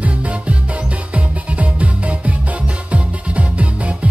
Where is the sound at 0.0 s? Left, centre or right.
Right.